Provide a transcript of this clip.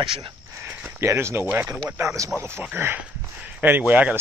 Yeah, there's no way I could have went down this motherfucker. Anyway, I gotta